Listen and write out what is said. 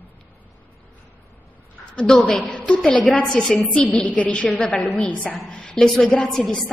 Dove tutte le grazie sensibili che riceveva Luisa, le sue grazie di